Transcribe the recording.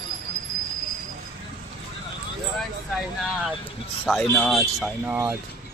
Sainath Sainath.